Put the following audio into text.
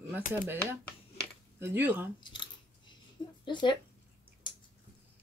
Ma ça a l'air. C'est dur, hein. Je sais.